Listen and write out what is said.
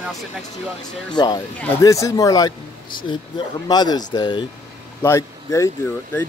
I'll sit next to you on the stairs. Right. Now this is more like her Mother's Day, like they do it. They